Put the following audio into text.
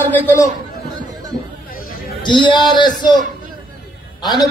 కార్మికులు టిఆర్ఎస్.